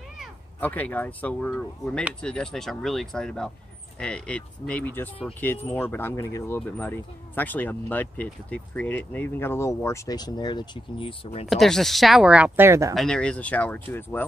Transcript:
Okay guys, so we made it to the destination I'm really excited about. It may be just for kids more, but I'm going to get a little bit muddy. It's actually a mud pit that they've created, and they even got a little wash station there that you can use to rinse off. But there's a shower out there though. And there is a shower too as well.